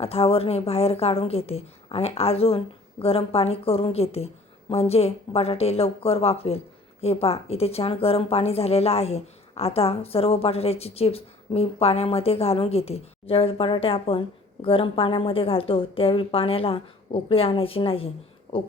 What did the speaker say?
थावरने बाहेर काढून घेते आणि अजून गरम पाणी करून घेते, म्हणजे बटाटे लवकर वाफेल. हे पहा, इथे छान गरम पाणी झालेलं आहे. आता सर्व बटाट्याचे चिप्स मी पाण्यामध्ये घालून घेते. ज्यावेळेस बटाटे आपण गरम पाण्यामध्ये घालतो त्यावेळी पाण्याला उकळी आणायची नाही.